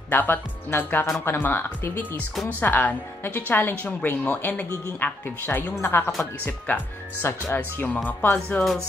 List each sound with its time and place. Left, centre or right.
0.1 s speech: left